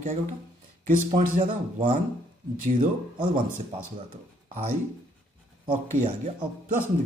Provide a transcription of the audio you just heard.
क्या आएगा बेटा, किस पॉइंट से ज़्यादा, 1 0 और 1 से पास हो रहा है, तो आई और के आ गया, और प्लस में।